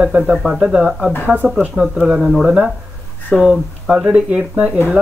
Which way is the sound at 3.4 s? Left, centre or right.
Centre.